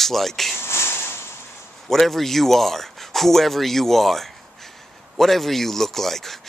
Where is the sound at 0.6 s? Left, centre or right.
Left.